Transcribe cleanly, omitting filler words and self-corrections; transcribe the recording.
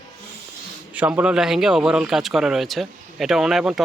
সম্পূর্ণ লেহেঙ্গা ওভারঅল কাজ করা রয়েছে। এটা ওনা এবং।